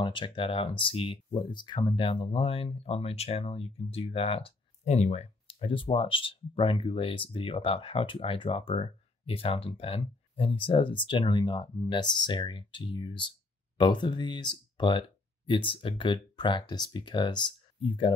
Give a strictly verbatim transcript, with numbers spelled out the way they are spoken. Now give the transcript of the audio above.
Want to check that out and see what is coming down the line on my channel, you can do that. Anyway, I just watched Brian Goulet's video about how to eyedropper a fountain pen, and he says it's generally not necessary to use both of these, but it's a good practice because you've got a